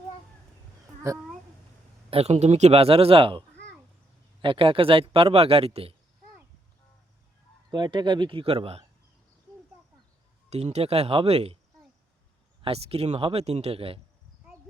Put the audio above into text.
এখন তুমি কি বাজারে যাও? একা একা যাইতে পারবা গাড়িতে? কয় টাকা বিক্রি করবা? 3 টাকায় হবে? আইসক্রিম হবে 3 টাকায়?